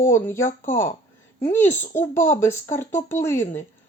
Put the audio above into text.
Он яка, ніс у баби з картоплини.